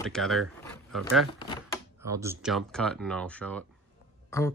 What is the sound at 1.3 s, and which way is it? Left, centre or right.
Speech, centre.